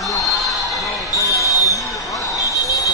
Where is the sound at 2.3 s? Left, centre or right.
Left.